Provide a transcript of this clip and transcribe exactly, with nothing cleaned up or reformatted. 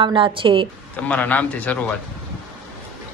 છે. તમારા નામથી શરૂઆત.